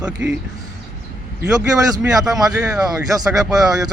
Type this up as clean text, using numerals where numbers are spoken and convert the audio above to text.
की योग्य वेळेस मी आता माझे ह्या सगळ्या याच्या.